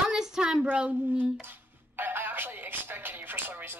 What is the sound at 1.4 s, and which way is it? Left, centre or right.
Speech, right.